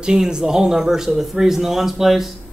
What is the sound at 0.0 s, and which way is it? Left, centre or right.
A man's voice, centre.